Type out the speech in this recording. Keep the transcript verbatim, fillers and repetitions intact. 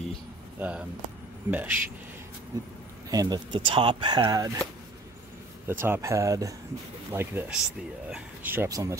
um, mesh. And the, the top had, the top had like this, the uh, straps on the